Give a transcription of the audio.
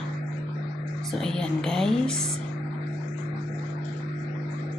So, ayan guys.